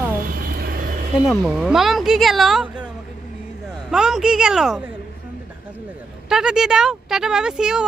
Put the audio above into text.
মামাম কি গেল? মামাম কি গেল? টাটা দিয়ে দাও, টাটা বাবা, সি ইউ.